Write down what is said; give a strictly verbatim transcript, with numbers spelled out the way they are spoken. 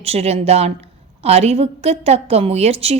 பெற்றிருந்தான். அறிவுக்குத் தக்க முயற்சி.